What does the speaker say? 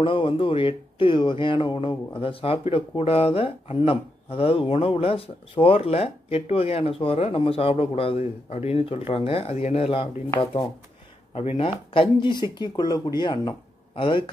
உணவு வந்து ஒரு 8 வகையான உணவு, அதாவது சாப்பிடக்கூடாத அன்னம். அதாவது உணவில் சோறில் 8 வகையான சோறை நம்ம சாப்பிடக்கூடாது அப்படின்னு சொல்கிறாங்க. அது என்னெல்லாம் அப்படின்னு பார்த்தோம் அப்படின்னா, கஞ்சி சிக்கி கொள்ளக்கூடிய அன்னம். அதாவது.